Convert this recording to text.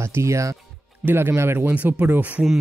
Apatía, de la que me avergüenzo profundamente.